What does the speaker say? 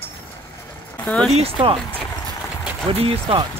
Where do you start? Where do you start?